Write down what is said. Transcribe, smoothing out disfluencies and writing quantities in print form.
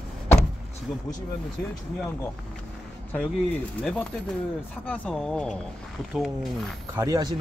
지금 보시면은 제일 중요한 거, 자, 여기 레버대들 사가서 보통 갈이하시는.